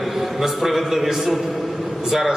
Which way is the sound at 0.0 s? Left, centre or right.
Centre.